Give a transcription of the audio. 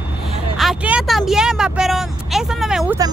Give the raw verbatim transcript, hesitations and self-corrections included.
Aquella también va, pero esa no me gusta.